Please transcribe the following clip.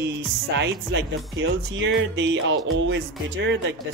The sides, like the peels here, they are always bitter, like the